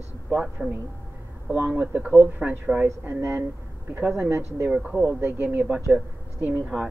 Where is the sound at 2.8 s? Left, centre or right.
Right.